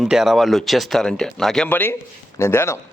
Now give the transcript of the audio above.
తేరా వాళ్ళు వచ్చేస్తారంటే నాకేం పని, నేను తేను.